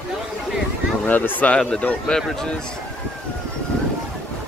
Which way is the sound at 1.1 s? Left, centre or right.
Left.